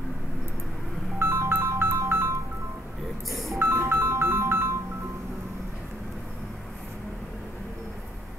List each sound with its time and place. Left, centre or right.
1.2 s music: right
3.3 s music: centre
3.5 s music: right